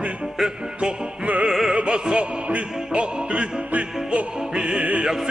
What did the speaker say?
Mi, eko, ne, ba, sa, mi, a, tri, ti, lo, mi, jak.